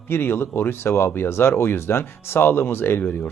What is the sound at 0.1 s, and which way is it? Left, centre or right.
Speech, left.